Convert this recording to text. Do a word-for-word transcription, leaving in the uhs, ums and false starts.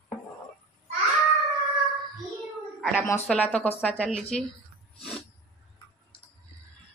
ଆଡ଼ା ମସଲା ତ କଷା ଚାଲିଛି।